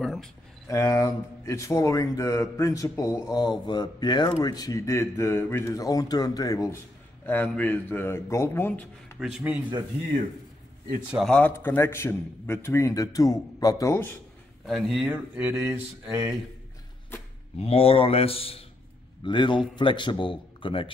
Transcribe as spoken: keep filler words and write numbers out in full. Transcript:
Arms. And it's following the principle of uh, Pierre, which he did uh, with his own turntables and with uh, Goldmund, which means that here it's a hard connection between the two plateaus, and here it is a more or less little flexible connection.